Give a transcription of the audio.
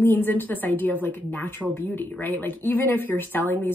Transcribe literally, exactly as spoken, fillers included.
Leans into this idea of like natural beauty, right? Like even if you're selling these